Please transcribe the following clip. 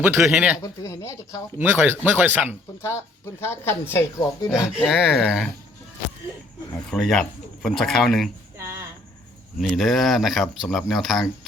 เพิ่นถือให้เนี่ย เพิ่นถือให้แน่จะเขา เมื่อค่อยสั่น เพิ่นค้าขันใส่กรอกด้วยนะ เออขออนุญาตเพิ่นสักคราวหนึ่ง จ้า นี่เด้อนะครับสำหรับแนวทาง